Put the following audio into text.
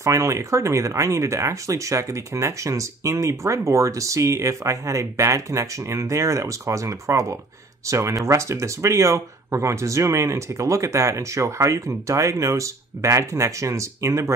Finally, it occurred to me that I needed to actually check the connections in the breadboard to see if I had a bad connection in there that was causing the problem. So in the rest of this video, we're going to zoom in and take a look at that and show how you can diagnose bad connections in the